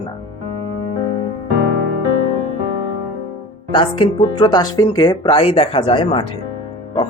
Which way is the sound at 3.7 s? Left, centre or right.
Centre.